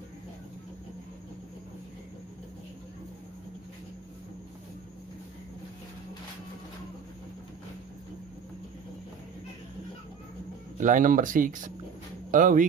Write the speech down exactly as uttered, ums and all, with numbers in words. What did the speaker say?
Line number six, a.